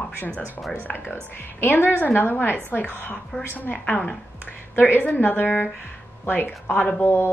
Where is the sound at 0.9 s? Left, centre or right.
Left.